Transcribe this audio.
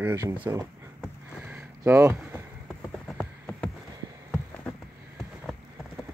And so.